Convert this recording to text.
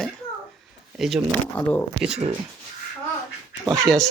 এই জন্য আরও কিছু পাখি আছে।